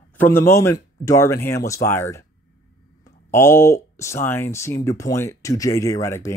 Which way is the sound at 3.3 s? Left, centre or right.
Centre.